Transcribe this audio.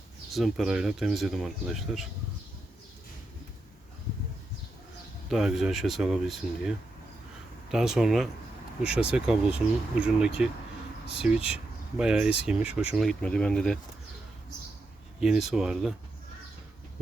Zımparayla temizledim arkadaşlar. Daha güzel şase alabilsin diye. Daha sonra bu şase kablosunun ucundaki switch bayağı eskimiş. Hoşuma gitmedi. Bende de yenisi vardı.